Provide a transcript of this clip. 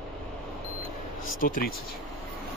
130.